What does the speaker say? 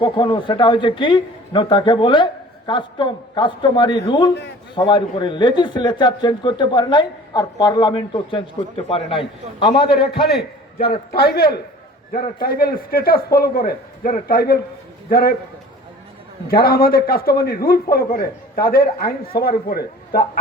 কখনো সেটা হয়েছে কি না, তাকে বলে কাস্টমারি রুল সবার উপরে। লেজিসলেচার চেঞ্জ করতে পারে নাই আর পার্লামেন্টও চেঞ্জ করতে পারে নাই। আমাদের এখানে যারা tribal status follow করে, যারা ট্রাইবেল, যারা আমাদের customary rule follow করে, তাদের আইন সবার উপরে। তা।